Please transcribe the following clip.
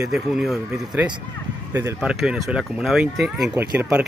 De junio de 2023, desde el Parque Venezuela Comuna 20, en cualquier parque.